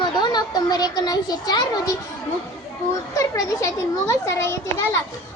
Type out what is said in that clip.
2 October 1904 रोजी उत्तर प्रदेशातील मुघलसराय येथे झाला.